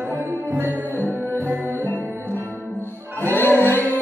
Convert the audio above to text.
Hey.